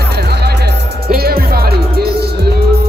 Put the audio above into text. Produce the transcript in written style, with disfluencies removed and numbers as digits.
I like that. Hey everybody, it's